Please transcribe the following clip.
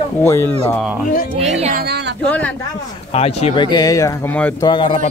Huela. Ella andaba la Yo la andaba. Ay, chico, es que ella, como toda agarra.